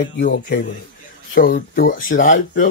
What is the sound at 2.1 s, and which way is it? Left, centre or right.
Speech, left.